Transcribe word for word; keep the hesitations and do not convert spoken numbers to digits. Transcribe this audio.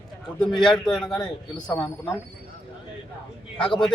కొద్ది మెజార్టీతో అయినా కానీ గెలుస్తామని అనుకున్నాం. కాకపోతే.